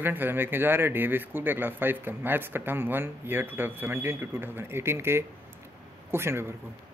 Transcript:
Friends, हम देखने जा रहे हैं डीएवी स्कूल के क्लास 5 का मैथ्स का term 1 year 2017 to 2018 के क्वेश्चन पेपर को।